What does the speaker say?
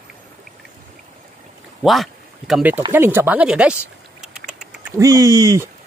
Wah, ikan betoknya lincah banget ya guys. Wih.